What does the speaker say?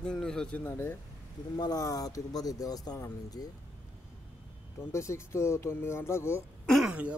News వచ్చిందండి తిరుమల తిరుపతి దేవస్థానం నుంచి 26th 9 గంటలకు.